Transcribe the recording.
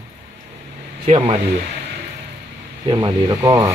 เชื่อมมาดี เชื่อมมาดีแล้วก็